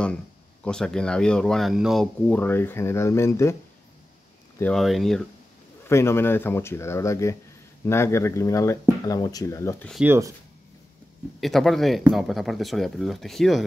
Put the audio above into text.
Cosa que en la vida urbana no ocurre generalmente, te va a venir fenomenal esta mochila. La verdad que nada que recriminarle a la mochila. Los tejidos, esta parte, no, pues esta parte es sólida, pero los tejidos.